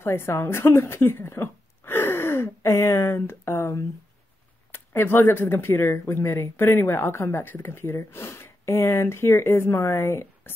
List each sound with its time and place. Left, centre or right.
0.0 s a woman's voice: left
4.7 s speech: left